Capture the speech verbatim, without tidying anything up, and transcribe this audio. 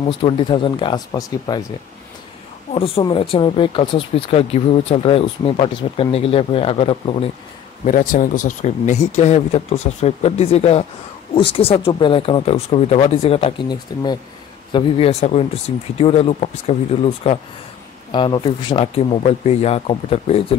Almost twenty thousand के आसपास की प्राइस है। और दोस्तों मेरा चैनल पे कल्चर स्पीच का गिव अवे चल रहा है, उसमें पार्टिसिपेट करने के लिए अगर आप लोगों ने मेरा चैनल को सब्सक्राइब नहीं किया है अभी तक तो सब्सक्राइब कर दीजिएगा। उसके साथ जो बेल आइकन होता है उसको भी दबा दीजिएगा, ताकि नेक्स्ट टाइम मैं जब भी ऐसा कोई इंटरेस्टिंग वीडियो डालूँ, पपीज़ का वीडियो डालूँ, उसका नोटिफिकेशन आपके मोबाइल पे या कंप्यूटर पे।